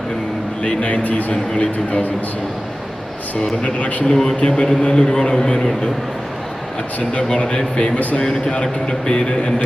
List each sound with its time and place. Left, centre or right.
0.6 s a man's voice: left
3.6 s a man's voice: left
4.1 s speech: centre
4.4 s speech: left
7.3 s speech: left